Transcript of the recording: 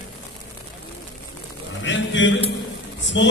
Enter.